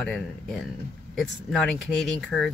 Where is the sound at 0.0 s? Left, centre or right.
Centre.